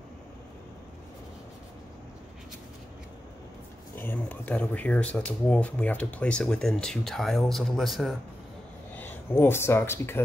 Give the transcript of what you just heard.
And we'll put that over here, so that's a wolf, and we have to place it within 2 tiles of Alyssa. Wolf sucks because